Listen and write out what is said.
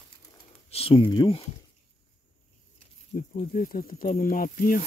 Sumiu. Depois tá no mapinha.